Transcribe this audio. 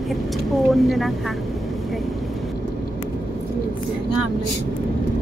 เฮ็ดโทนอยู่นะคะ วิวสวยงามเลย